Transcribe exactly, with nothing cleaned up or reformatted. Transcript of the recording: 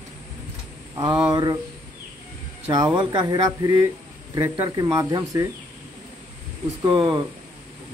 और चावल का हेरा फेरी ट्रैक्टर के माध्यम से उसको।